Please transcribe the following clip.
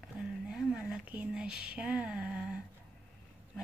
Ano na, malaki na siya.